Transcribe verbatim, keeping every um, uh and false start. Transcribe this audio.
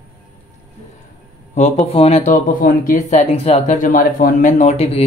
Oppo phone है तो Oppo phone की सेटिंग्स में आकर जो हमारे फ़ोन में नोटिफिकेशन।